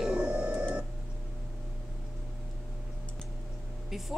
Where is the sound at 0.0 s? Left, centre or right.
Centre.